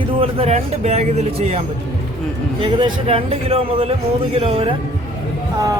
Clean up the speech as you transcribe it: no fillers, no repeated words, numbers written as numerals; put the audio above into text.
ഇതുപോലത്തെ രണ്ട് ബാഗ് ഇതിൽ ചെയ്യാൻ പറ്റും. ഏകദേശം 2 കിലോ മുതൽ 3 കിലോ വരെ.